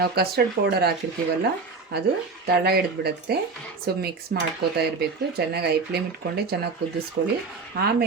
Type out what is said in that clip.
ನಾವು custard powder ಹಾಕಿರ್ತೀವಲ್ಲ, ಅದು ತಳ ಹಿಡಿದ್ಬಿಡುತ್ತೆ. ಸೊ ಮಿಕ್ಸ್ ಮಾಡ್ಕೋತಾ ಇರಬೇಕು. ಚೆನ್ನಾಗಿ ಹೈ ಫ್ಲೇಮ್ ಇಟ್ಕೊಂಡೆ ಚೆನ್ನಾಗಿ ಕುದಿಸ್ಕೊಳ್ಳಿ. ಆಮೇಲೆ.